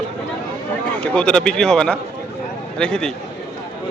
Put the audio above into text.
এই কবুতরটা বিক্রি হবে না, রেখে দিই।